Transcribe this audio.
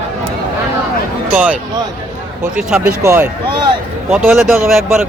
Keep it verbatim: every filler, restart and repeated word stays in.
কয় পঁচিশ ছাব্বিশ কয়। কত হলে দেওয়া যাবে একবার?